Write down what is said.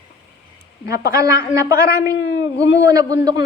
Napakaraming gumuho na bundok.